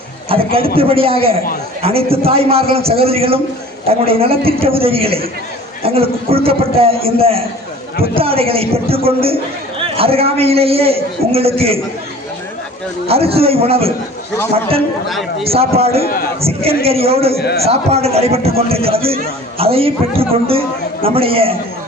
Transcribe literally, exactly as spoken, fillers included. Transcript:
அதற்கு அடுத்தபடியாக அனைத்து தாய்மார்களும் சகோதரிகளும் தங்களுடைய நலத்திட்ட உதவிகளை, தங்களுக்கு கொடுக்கப்பட்ட இந்த புத்தாடைகளை பெற்றுக்கொண்டு அருகாமையிலேயே உங்களுக்கு அறுசுவை உணவு, மட்டன் சாப்பாடு, சிக்கன் கறியோடு சாப்பாடு நடைபெற்றுக் கொண்டிருக்கிறது. அதையும் பெற்றுக்கொண்டு நம்முடைய.